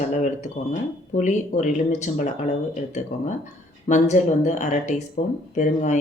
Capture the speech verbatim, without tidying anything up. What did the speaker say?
அளவு எடுத்துக்கோங்க. புளி ஒரு எலுமிச்சம்பழம் அளவு எடுத்துக்கோங்க. மஞ்சள் வந்து அரை டீஸ்பூன், பெருங்காயம்.